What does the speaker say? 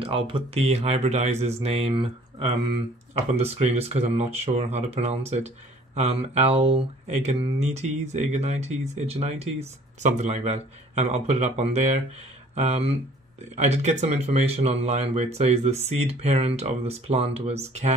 I'll put the hybridizer's name up on the screen just because I'm not sure how to pronounce it. L. Eginitis, something like that. I'll put it up on there. I did get some information online where it says the seed parent of this plant was